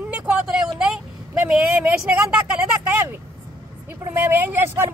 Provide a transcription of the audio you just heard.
అన్ని కోతులే ఉన్నాయి. మేము ఏం వేసినా కానీ దక్కలే దక్కాయి అవి. ఇప్పుడు మేము ఏం చేసుకొని.